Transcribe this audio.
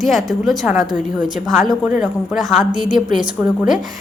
দিয়ে এতগুলো ছানা তৈরি হয়েছে। ভালো করে এরকম করে হাত দিয়ে দিয়ে প্রেস করে করে।